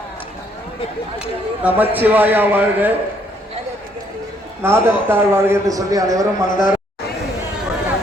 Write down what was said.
நமச்சிவாயா வாழ்க, நாதன் தாழ் வாழ்க என்று சொல்லி அனைவரும் மனதார.